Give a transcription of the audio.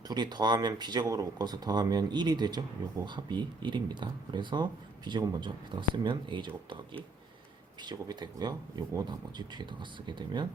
둘이 더하면 b제곱으로 묶어서 더하면 1이 되죠. 요거 합이 1입니다. 그래서 b제곱 먼저 앞에다가 쓰면 a제곱 더하기 b제곱이 되고요. 요거 나머지 뒤에다가 쓰게 되면